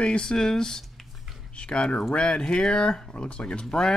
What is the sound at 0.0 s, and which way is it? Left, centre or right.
Speech, left.